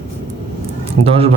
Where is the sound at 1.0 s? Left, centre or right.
Right.